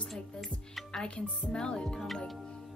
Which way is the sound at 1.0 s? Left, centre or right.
Left.